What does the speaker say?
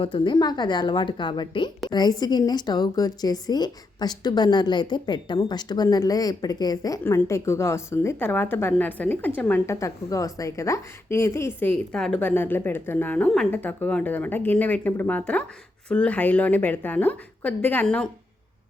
అవుతుంది. మాకు అది అలవాటు కాబట్టి. రైస్ గిన్నె స్టవ్కి వచ్చేసి ఫస్ట్ బర్నర్లో అయితే పెట్టాము. ఫస్ట్ బర్నర్లో ఎప్పటికైతే మంట ఎక్కువగా వస్తుంది. తర్వాత బర్నర్స్ అన్ని కొంచెం మంట తక్కువగా వస్తాయి కదా. నేనైతే ఈ థర్డ్ బర్నర్లో పెడుతున్నాను, మంట తక్కువగా ఉంటుంది అనమాట. గిన్నె పెట్టినప్పుడు మాత్రం ఫుల్ హైలోనే పెడతాను. కొద్దిగా అన్నం.